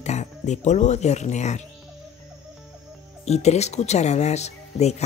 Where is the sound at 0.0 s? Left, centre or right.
Left.